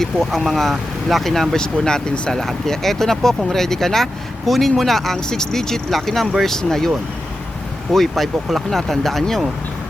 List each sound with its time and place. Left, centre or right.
0.0 s speech: centre
2.4 s speech: centre
7.9 s speech: centre